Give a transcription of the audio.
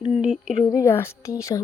ಇಲ್ಲಿ ಇರುವುದು ಜಾಸ್ತಿ.